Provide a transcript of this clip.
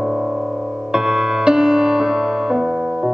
(no speech)